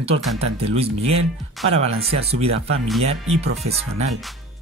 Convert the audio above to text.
El cantante Luis Miguel para balancear su vida familiar y profesional.